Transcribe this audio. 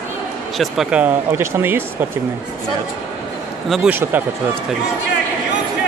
Сейчас пока... А у тебя штаны есть спортивные? Нет. Ну, будешь вот так вот ходить.